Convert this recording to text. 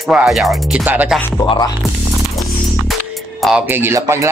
Wa, kita na ka, tuara. Okay, gilapag lang.